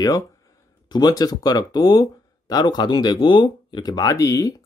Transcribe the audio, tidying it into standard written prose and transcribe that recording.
두 번째 손가락도 따로 가동되고 이렇게 마디.